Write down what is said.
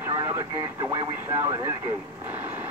Or another gates the way we sound in his gate.